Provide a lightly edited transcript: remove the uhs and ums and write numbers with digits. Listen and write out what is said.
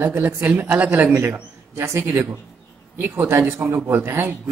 अलग अलग सेल में अलग अलग मिलेगा। जैसे कि देखो, एक होता है जिसको हम लोग बोलते हैं।